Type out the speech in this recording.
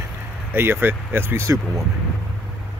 AFSP Superwoman.